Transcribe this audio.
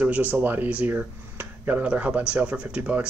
It was just a lot easier. Got another hub on sale for 50 bucks.